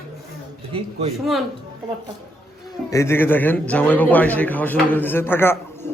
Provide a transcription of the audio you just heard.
এইদিকে দেখেন জামাইবাবু আইসে খাওয়া শুরু করে দিয়েছে। টাকা।